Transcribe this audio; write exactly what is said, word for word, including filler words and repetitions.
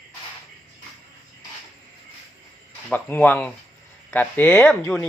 บักม่วง กะเต็มอยู่นี่